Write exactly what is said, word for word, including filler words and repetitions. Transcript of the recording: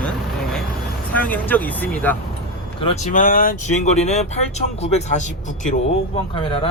네, 사용의 흔적이 있습니다. 그렇지만 주행거리는 팔천구백사십구 킬로미터, 후방 카메라랑.